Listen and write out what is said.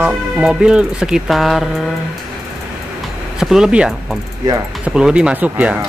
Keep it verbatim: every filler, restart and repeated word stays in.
Mobil sekitar sepuluh lebih ya, Om? Ya. sepuluh lebih masuk ya.